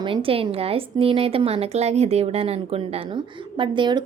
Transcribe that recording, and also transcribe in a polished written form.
Comment చేయండి guys. నేనైతే మనకులాగే దేవుడు అని అనుకుంటాను, బట్ దేవుడు.